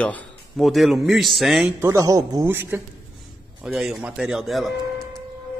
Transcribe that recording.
Ó, modelo 1100, toda robusta. Olha aí o material dela.